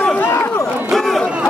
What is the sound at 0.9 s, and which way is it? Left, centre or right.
Chatter, centre.